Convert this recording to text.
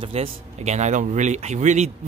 Of this. Again, I really